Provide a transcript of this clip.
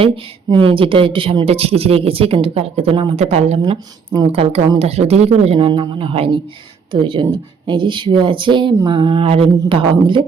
যেটা একটু সামনেটা ছিঁড়ে ছিঁড়ে গেছে, কিন্তু কালকে তো নামাতে পারলাম না। কালকে অমিত আসলে দেরি করে, ওই জন্য আর নামানো হয়নি। তো ওই জন্য এই যে শুয়ে আছে মা আর বাবা মিলে।